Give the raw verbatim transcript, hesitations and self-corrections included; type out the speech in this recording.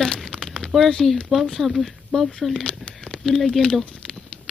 Ahora sí, vamos a ver, vamos a ir leyendo.